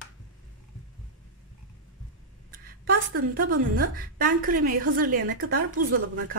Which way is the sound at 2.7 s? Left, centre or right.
Right.